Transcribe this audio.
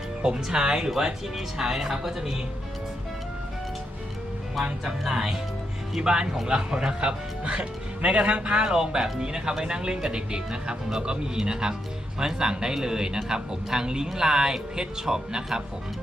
ผมใช้หรือว่าที่นี่ใช้นะครับ ก็จะมี วางจำหน่ายที่บ้านของเรานะครับ แม้กระทั่งผ้ารองแบบนี้นะครับไว้นั่งเล่นกับเด็กๆนะครับ ของเราก็มีนะครับเพราะฉะนั้นสั่งได้เลยนะครับ ผมทางลิงก์ไลน์เพจช็อปนะครับผม